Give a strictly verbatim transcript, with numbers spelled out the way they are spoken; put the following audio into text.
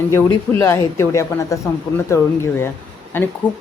जेवढी फुलं आहेत तेवढी आपण आता संपूर्ण तळून घेऊया आणि खूप.